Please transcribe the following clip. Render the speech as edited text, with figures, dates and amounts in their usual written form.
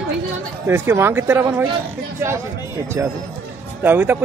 तो इसकी मांग कितने रहा भाई? 85। तो अभी तक।